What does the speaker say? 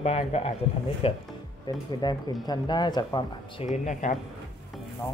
บ้านก็อาจจะทำให้เกิดเป็นผื่นแดงผื่นคันได้จากความอับชื้นนะครับ น้อง